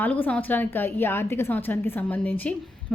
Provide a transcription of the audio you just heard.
4 సంవత్సరానికి, ఈ ఆర్థిక సంవత్సరానికి సంబంధించి.